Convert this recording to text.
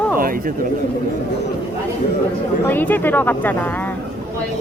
아, 이제 들어가. 어, 이제 들어갔잖아.